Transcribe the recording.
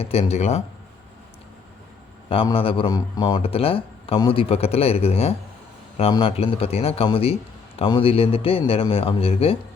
தெரிஞ்சுக்கலாம். ராமநாதபுரம் மாவட்டத்தில் கமுதி பக்கத்தில் இருக்குதுங்க. ராம்நாட்டிலேருந்து பார்த்தீங்கன்னா கமுதியிலேருந்துட்டு இந்த இடம் அமைஞ்சிருக்கு.